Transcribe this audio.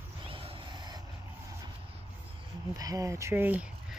Pear tree.